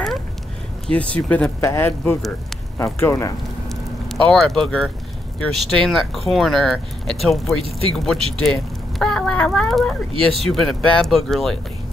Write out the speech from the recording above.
Yes, you've been a bad booger. Now go now. All right, Booger. You're staying in that corner until you think of what you did. Yes, you've been a bad booger lately.